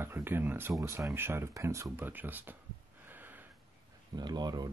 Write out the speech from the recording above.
Again, it's all the same shade of pencil, but just, you know, lighter or